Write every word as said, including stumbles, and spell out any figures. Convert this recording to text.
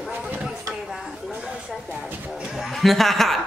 Why did I say that? Nobody said that, though.